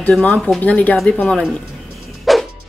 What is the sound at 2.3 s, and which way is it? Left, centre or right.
Music, centre.